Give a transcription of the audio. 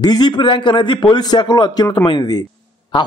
DGP rank అనేది police శాఖలో అత్యున్నతమైనది. ఆ